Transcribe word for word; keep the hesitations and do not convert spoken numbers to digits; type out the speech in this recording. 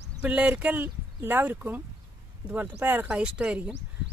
പിള്ളേർക്ക് എല്ലാവർക്കും ഇതുപോലത്തെ പേരക്കായ ഇഷ്ടമായിരിക്കും.